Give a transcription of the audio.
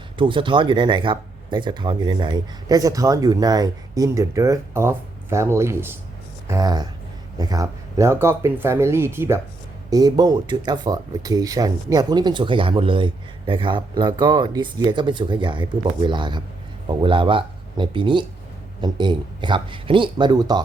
ถูกสะท้อนอยู่ในไหนครับ ได้สะท้อนอยู่ในไหน ได้สะท้อนอยู่ใน in the dearth of families นะครับ แล้วก็เป็น family ที่แบบ able to afford vacation เนี่ยพวกนี้เป็นส่วนขยายหมดเลยนะครับ แล้วก็ this year ก็เป็นส่วนขยายเพื่อบอกเวลาครับ บอกเวลาว่าในปีนี้นั่นเองนะครับทีนี้มาดูต่อ